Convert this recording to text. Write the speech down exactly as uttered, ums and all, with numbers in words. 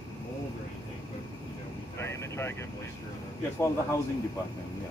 Mold or anything, but you know, we have Sorry, try again, please. moisture on our Yeah, call the housing department, yeah.